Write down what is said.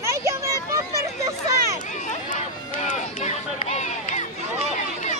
Meďové, poperte se!